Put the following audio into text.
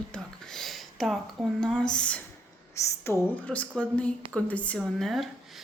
Так, у нас стол розкладний, кондиціонер.